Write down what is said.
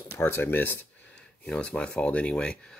Parts I missed, you know, it's my fault anyway.